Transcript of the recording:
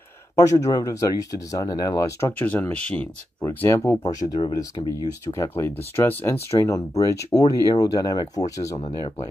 Partial derivatives are used to design and analyze structures and machines. For example, partial derivatives can be used to calculate the stress and strain on bridge or the aerodynamic forces on an airplane.